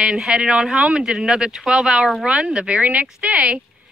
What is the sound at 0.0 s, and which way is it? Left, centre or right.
Speech, centre.